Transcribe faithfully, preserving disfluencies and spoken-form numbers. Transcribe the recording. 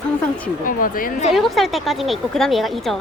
항상 친구. 어, 맞아. 옛날. 일곱 살 때까지인가 있고 그 다음에 얘가 잊어.